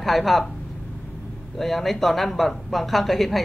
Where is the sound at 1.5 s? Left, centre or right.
Centre.